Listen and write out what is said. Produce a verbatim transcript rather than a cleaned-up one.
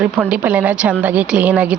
ಪುಂಡಿ ಪಲ್ಯನ ಚೆಂದಾಗಿ ಕ್ಲೀನಾಗಿ.